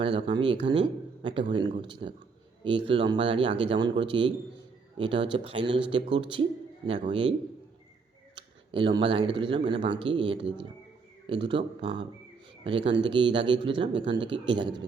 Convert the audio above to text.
এবারে দেখো আমি এখানে একটা হরিণ করছি। দেখো এই একটু লম্বা দাঁড়িয়ে আগে যেমন করেছি, এই এটা হচ্ছে ফাইনাল স্টেপ করছি। দেখো এই লম্বা দাঁড়িয়ে তুলে দিলাম, এখানে বাঁকি এটা দিয়ে দিলাম, এই দুটো পা হবে। আর এখান থেকে এই দাগে তুলে দিলাম, এখান থেকে এই দাগে তুলে।